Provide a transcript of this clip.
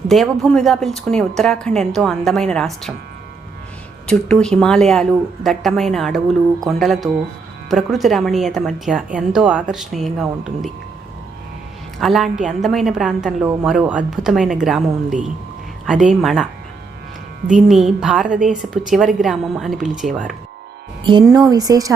దేవభూమిగా పిలుచుకునే ఉత్తరాఖండ్ ఎంతో అందమైన రాష్ట్రం. చుట్టూ హిమాలయాలు, దట్టమైన అడవులు, కొండలతో ప్రకృతి రమణీయత మధ్య ఎంతో ఆకర్షణీయంగా ఉంటుంది. అలాంటి అందమైన ప్రాంతంలో మరో అద్భుతమైన గ్రామం ఉంది. అదే మణ. దీన్ని భారతదేశపు చివరి గ్రామం అని పిలిచేవారు. ఎన్నో విశేషాలు.